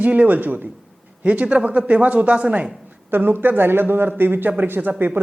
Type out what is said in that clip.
लेवलची होती. हे चित्र फक्त तेव्हाच होतं असं नाही, तर नुकत्याच झालेल्या 2023च्या परीक्षेचा पेपर.